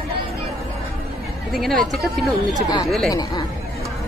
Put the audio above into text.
ഇതിങ്ങനെ വെച്ചിട്ട് പിന്നെ ഒന്നിച്ച് പിടിക്കും അല്ലേ? ഇങ്ങനെ, ആ.